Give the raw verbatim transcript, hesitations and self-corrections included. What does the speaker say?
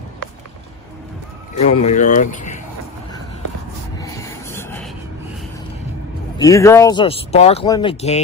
Oh my God. You girls are sparkling the game.